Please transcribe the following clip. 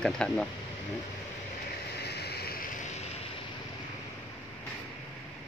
Cẩn thận vào. Đấy.